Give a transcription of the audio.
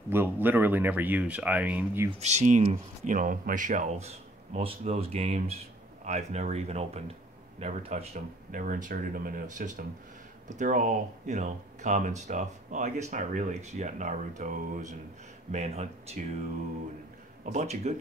Will literally never use. I mean, you've seen, you know, my shelves. Most of those games I've never even opened, never touched them, never inserted them into a system. But they're all, you know, common stuff. Well, I guess not really, because you got Naruto's and Manhunt 2 and a bunch of good